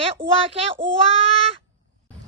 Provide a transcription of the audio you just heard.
อัว แคอัว